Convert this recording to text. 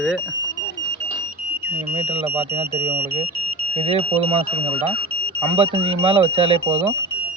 நீங்கள் மீட்டரில் பார்த்தீங்கன்னா தெரியும் உங்களுக்கு. இதே போதுமான சிக்னல் தான். 55க்கு மேலே வச்சாலே போதும்.